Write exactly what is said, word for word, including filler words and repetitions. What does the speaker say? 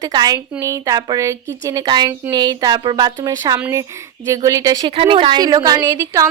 Current নেই, তারপরে কিচেনে কারেন্ট নেই, তারপর বাথরুমের সামনে যে গলিটা সেখানে কারেন্ট, কারণ এদিকটা।